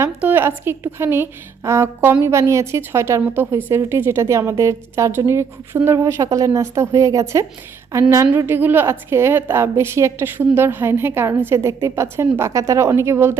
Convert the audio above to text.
তো আজকে একটুখানি কমই বানিয়েছি, 6টার মতো হয়েছে রুটি, যেটা দিয়ে আমাদের চারজনেরই খুব সুন্দরভাবে সকালের নাস্তা হয়ে গেছে। আর নান রুটিগুলো আজকে বেশি একটা সুন্দর হয় না, কারণ হচ্ছে দেখতেই পাচ্ছেন বাঁকা, তারা অনেকে বলতে